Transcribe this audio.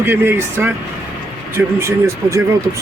Drugie miejsce, gdzie bym się nie spodziewał, to